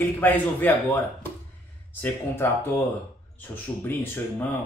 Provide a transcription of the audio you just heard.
Ele que vai resolver agora. Você contratou seu sobrinho, seu irmão,